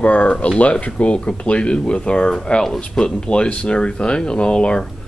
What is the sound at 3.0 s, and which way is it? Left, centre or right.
Speech, left.